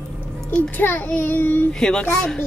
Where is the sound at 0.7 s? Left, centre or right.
Left.